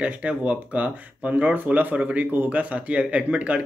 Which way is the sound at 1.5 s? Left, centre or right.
Right.